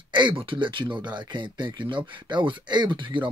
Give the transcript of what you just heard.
Able to let you know that I can't thank you enough. That was able to get on.